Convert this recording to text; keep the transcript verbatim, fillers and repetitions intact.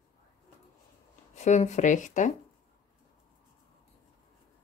Fünf rechte.